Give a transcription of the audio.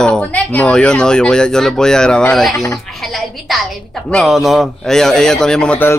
No, yo no, yo les voy a grabar aquí. La Elvita puede. No, no, ella también va a matar el